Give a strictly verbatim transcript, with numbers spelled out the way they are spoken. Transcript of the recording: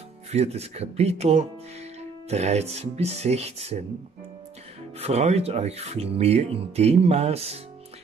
Viertes Kapitel, dreizehn bis sechzehn. Freut euch vielmehr in dem Maß,